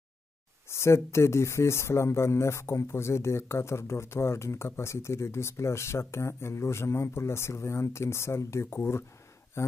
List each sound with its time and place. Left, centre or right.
0.7 s speech: left